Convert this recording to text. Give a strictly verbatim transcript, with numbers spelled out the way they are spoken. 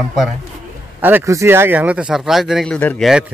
पर है। अरे खुशी आ गई, हम लोग तो सरप्राइज देने के लिए उधर गए थे।